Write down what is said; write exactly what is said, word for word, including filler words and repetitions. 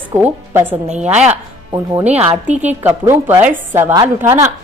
को पसंद नहीं आया। उन्होंने आरती के कपड़ों पर सवाल उठाना।